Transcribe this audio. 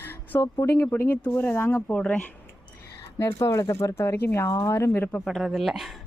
So பிடுங்கி பிடுங்கி தூர தாங்க போடுறேன். நெற்பவளத்தை பொறுத்த வரைக்கும் யாரும் விருப்பப்படுறதில்ல.